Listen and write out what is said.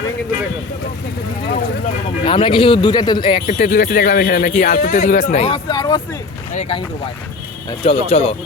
আমরা কি শুধু দুইটা একটা তেঁতুল গাছ দেখলাম এখানে, নাকি আর তো তেঁতুল গাছ নাই? চলো চলো।